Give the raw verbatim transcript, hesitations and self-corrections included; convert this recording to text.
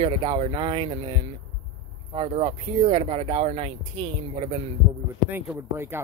At a dollar nine, and then farther up here at about a dollar nineteen would have been where we would think it would break out.